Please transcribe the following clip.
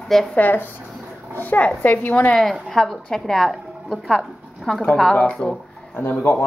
Their first shirt. So if you want to have a check it out, look up Conquer the Castle. And then we got one.